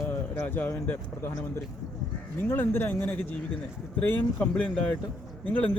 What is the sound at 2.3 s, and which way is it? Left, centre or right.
Speech, left.